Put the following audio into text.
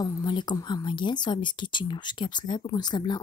Assalomu alaykum hammaga. Sobis Kitchenga xush kelibsizlar. Bugun sizlar bilan.